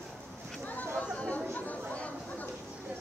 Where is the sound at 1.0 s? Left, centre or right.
Left.